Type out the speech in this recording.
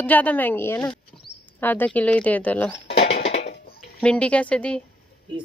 ज़्यादा महंगी है ना, आधा किलो ही दे दो। लो भिंडी कैसे दी?